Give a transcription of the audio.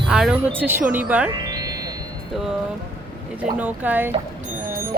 আরও হচ্ছে শনিবার, তো এই যে নৌকায়।